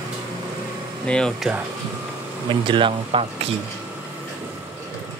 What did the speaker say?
Ini udah menjelang pagi.